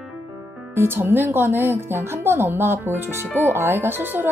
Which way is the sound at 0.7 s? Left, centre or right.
Right.